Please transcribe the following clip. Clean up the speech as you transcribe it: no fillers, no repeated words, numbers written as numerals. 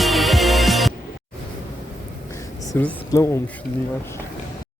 Sırılsıklam olmuş bunlar.